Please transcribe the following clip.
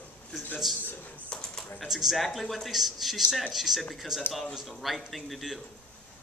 That's exactly what she said. She said, because I thought it was the right thing to do.